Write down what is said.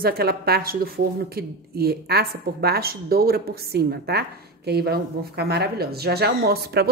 Aquela parte do forno que assa por baixo e doura por cima, tá? Que aí vão ficar maravilhosos. Já já eu mostro pra